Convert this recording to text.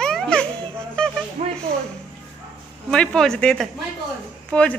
मैं पोज दे ते। पोज।